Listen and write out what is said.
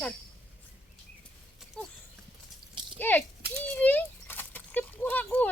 উফ, এ কি রে, এ পাগল।